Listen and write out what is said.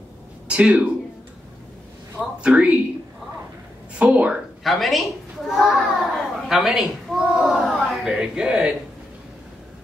2, 3, 4. How many? 4. How many? 4. Very good.